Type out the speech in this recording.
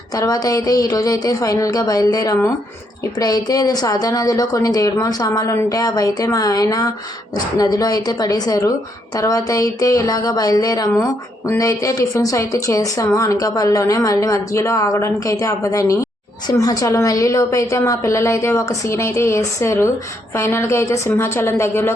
తర్వాత అయితే ఈరోజు అయితే ఫైనల్గా బయలుదేరాము. ఇప్పుడైతే శారదా నదిలో కొన్ని దేవుడిమూల సామాన్లు ఉంటే అవి అయితే మా ఆయన నదిలో అయితే పడేశారు. తర్వాత అయితే ఇలాగ బయలుదేరాము. ముందైతే టిఫిన్స్ అయితే చేస్తాము అనకాపల్లిలోనే, మళ్ళీ మధ్యలో ఆగడానికి అయితే అవ్వదని. సింహాచలం వెళ్ళి లోపు అయితే మా పిల్లలు అయితే ఒక సీన్ అయితే వేస్తారు. ఫైనల్గా అయితే సింహాచలం దగ్గరలో.